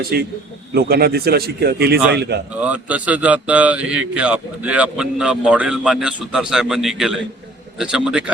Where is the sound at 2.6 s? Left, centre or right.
Centre.